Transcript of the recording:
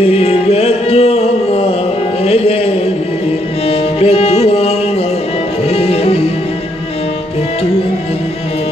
Bedduanlar eleyim, bedduanlar eleyim, bedduanlar.